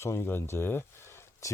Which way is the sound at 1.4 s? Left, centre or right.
Left.